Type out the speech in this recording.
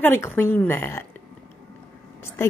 I gotta clean that. Stay.